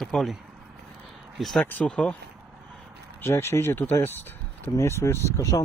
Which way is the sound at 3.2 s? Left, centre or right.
Left.